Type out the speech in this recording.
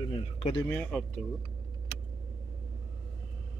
Kademeye arttırdım.